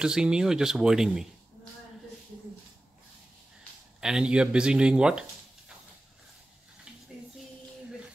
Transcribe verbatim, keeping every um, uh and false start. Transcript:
To see me or just avoiding me? No, I'm just busy. And you are busy doing what? Busy with.